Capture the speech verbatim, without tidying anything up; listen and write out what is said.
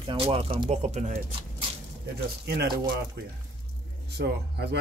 Can walk and buck up in it. They're just in the walkway. So as well.